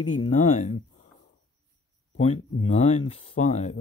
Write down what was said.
89.95.